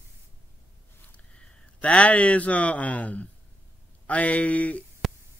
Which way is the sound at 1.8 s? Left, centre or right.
Left.